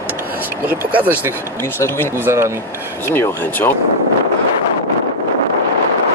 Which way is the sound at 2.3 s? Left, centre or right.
Right.